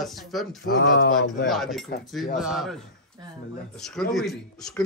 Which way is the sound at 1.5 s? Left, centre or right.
Centre.